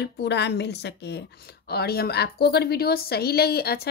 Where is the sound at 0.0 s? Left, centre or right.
Left.